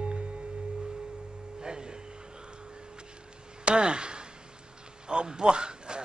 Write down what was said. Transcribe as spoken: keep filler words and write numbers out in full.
அப்பா.